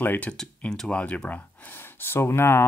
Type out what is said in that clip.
Translated into algebra. So now